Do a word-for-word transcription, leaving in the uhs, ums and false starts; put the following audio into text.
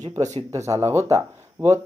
प्रसिद्ध झाला होता व.